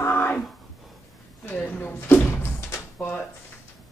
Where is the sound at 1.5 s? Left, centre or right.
Left.